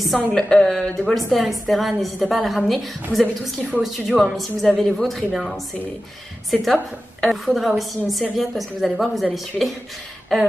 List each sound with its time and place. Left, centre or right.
0.3 s a woman's voice: centre
0.9 s a woman's voice: centre
4.6 s a woman's voice: centre
6.7 s a woman's voice: centre